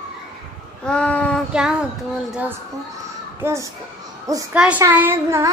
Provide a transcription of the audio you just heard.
क्या होता बोलते हैं उसको कि उसका शायद ना।